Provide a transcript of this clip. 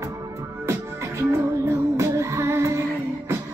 I can no longer hide.